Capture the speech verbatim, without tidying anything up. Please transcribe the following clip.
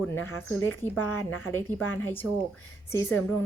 นะคะ คือเลขที่บ้านนะคะ เลขที่บ้านให้โชค สีเสริมดวง